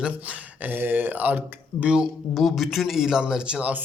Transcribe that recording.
Bu bütün ilanlar için.